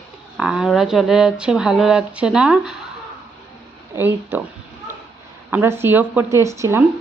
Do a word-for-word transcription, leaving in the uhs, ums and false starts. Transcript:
আর ওরা চলে যাচ্ছে, ভালো লাগছে না। এই তো আমরা সি অফ করতে এসেছিলাম।